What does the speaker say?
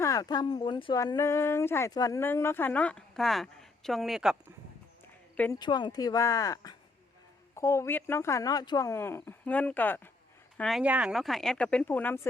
ค่ะทำบุญส่วนหนึ่งใช่ส่วนหนึ่งเนาะค่ะเนาะค่ะ ช่วงนี้กับ เป็นช่วงที่ว่า โควิดเนาะค่ะเนาะช่วงเงินก็ หายากเนาะค่ะแอดก็เป็นผู้นำเส